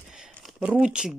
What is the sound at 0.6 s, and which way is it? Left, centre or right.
Speech, centre.